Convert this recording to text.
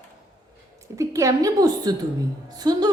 এতে কেমনে বুঝছো তুমি? সুন্দর।